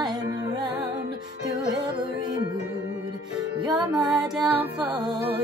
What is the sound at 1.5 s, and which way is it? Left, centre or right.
Music, centre.